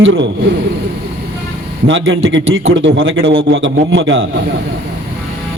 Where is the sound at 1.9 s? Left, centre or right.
Right.